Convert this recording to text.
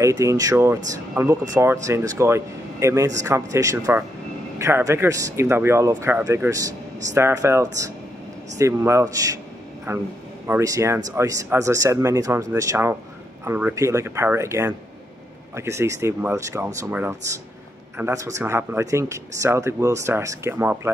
18 shorts. I'm looking forward to seeing this guy. It means it's competition for Carter Vickers, even though we all love Carter Vickers, Starfelt, Stephen Welch, and Maurice Jens. As I said many times in this channel, and I'll repeat like a parrot again, I can see Stephen Welch going somewhere else. And that's what's going to happen. I think Celtic will start getting more